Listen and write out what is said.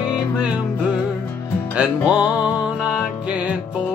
Remember, and one I can't forget.